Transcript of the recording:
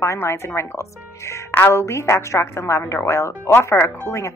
Fine lines and wrinkles. Aloe leaf extracts and lavender oil offer a cooling effect.